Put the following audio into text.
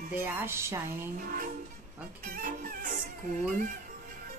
They are shining. Okay, it's cool.